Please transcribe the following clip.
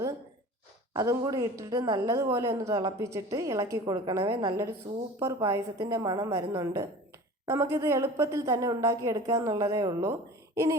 അതും കൂടി ഇട്ടിട്ട് നല്ലതുപോലെ ഒന്ന് തിളപ്പിച്ചിട്ട് ഇളക്കി കൊടുക്കണമേ. നല്ലൊരു സൂപ്പർ പായസത്തിന്റെ മണം വരുന്നുണ്ട്. നമുക്കിത് എളുപ്പത്തിൽ തന്നെ ഉണ്ടാക്കിയെടുക്കുക എന്നുള്ളതേ ഉള്ളൂ. ഇനി.